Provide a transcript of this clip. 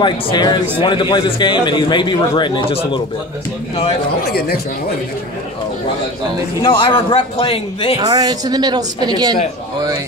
Like Terrence wanted to play this game, and he may be regretting it just a little bit. I want to get next round. I want to get next round. No, I regret playing this. All right, it's in the middle. Spin again.